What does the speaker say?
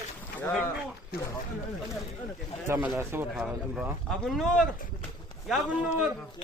تم العثور على الامرأة. أبو النور، يا أبو النور.